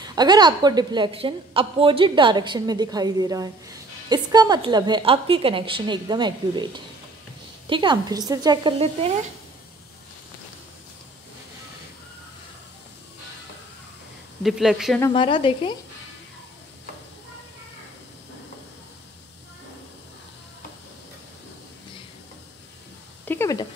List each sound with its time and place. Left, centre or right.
0.0 s a woman's voice: centre
14.4 s speech: centre
15.0 s speech: centre
23.2 s a sound: centre